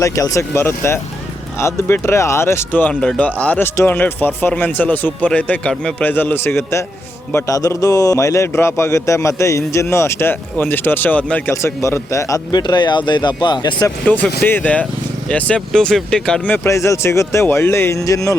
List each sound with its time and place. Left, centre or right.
0.0 s a man's voice: left
3.0 s speech: centre; by 6.8 s left
7.4 s a man's voice: left
11.5 s a man's voice: left
12.5 s speech: left
14.0 s speech: left
16.6 s speech: left
18.0 s a man's voice: left